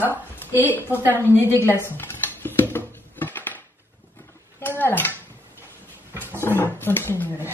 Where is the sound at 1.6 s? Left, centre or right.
Left.